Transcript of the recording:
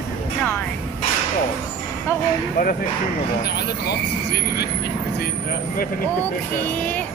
Nein. Oh. Warum? Weil das nicht schön geworden. Alle drauf zu sehen, wir möchten nicht gesehen werden. Ja, ich möchte nicht Okay.